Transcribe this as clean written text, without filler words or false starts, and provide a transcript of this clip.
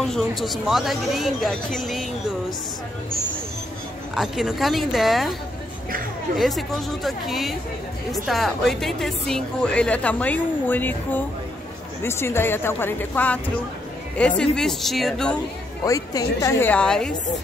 Conjuntos moda gringa, que lindos. Aqui no Canindé. Esse conjunto aqui está 85, ele é tamanho único, vestindo aí até o 44. Esse vestido, R$ 80.